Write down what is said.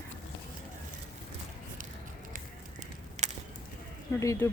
ನೋಡಿ, ಇದು.